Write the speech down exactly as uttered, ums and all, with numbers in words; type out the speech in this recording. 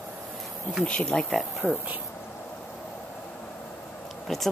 I think she'd like that perch. But it's a